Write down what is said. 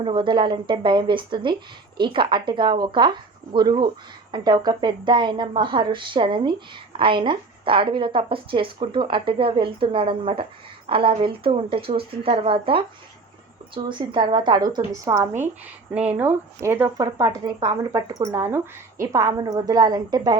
వదలాలంటే భయం వేస్తుంది. ఇక అటుగా ఒక గురువు అంటే ఒక పెద్ద ఆయన మహర్షి అని ఆయన అడవిలో తపస్సు చేసుకుంటూ అటుగా వెళ్తున్నాడు అనమాట. అలా వెళ్తూ ఉంటే చూసిన తర్వాత అడుగుతుంది, స్వామి నేను ఏదో పొరపాటున ఈ పామును పట్టుకున్నాను, ఈ పామును వదలాలంటే భయం.